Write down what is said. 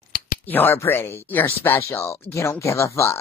You're pretty. You're special. You don't give a fuck.